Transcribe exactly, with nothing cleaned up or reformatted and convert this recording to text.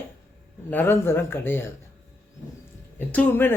நிரந்தரம் கிடையாது. எதுவுமே.